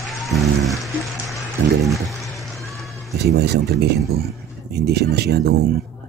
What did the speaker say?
Tanggalin ito. Kasi base sa observation ko, hindi siya masyadong